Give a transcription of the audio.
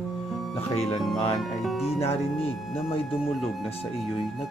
Na kailanman ay di narinig na may dumulog na sa iyo'y.